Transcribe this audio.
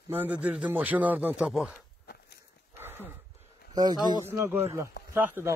Mən də deyirdim maşın hardan tapaq. Sağ olsunlar qoyublar. Traktor da.